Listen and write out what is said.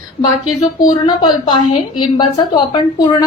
बाकी जो पूर्ण पल्प आहे लिंबाचा तो आपण पूर्ण.